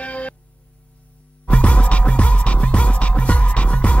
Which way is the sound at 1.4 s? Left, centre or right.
Left.